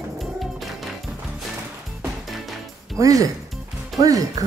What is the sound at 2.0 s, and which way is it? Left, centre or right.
Music, centre.